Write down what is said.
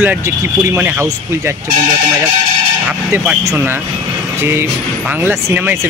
যে কী পরিমাণে হাউসফুল যাচ্ছে বন্ধুরা, তোমরা জাস্ট ভাবতে পারছো না যে বাংলা সিনেমা হিসেবে।